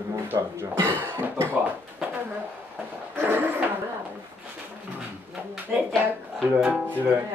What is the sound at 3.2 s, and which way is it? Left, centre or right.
Speech, right.